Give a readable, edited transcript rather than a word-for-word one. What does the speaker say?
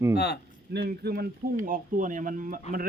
หนึ่งคือมันพุ่งออกตัวเนี่ยมัน